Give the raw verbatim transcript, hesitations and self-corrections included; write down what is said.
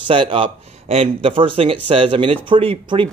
Setup. And the first thing it says, I mean, it's pretty, pretty.